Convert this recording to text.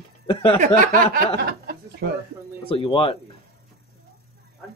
That's what you want.